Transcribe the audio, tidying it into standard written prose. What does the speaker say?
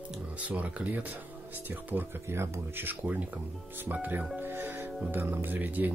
40 лет с тех пор, как я, будучи школьником, смотрел в данном заведении.